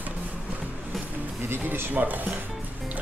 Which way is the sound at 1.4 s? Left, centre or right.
Right.